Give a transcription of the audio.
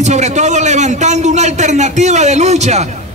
Sobre todo levantando una alternativa de lucha.